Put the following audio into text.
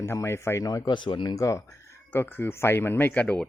ทำไมไฟน้อยก็ส่วนหนึ่งก็คือไฟมันไม่กระโดด